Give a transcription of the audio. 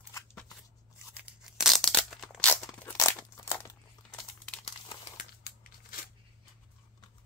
(no speech)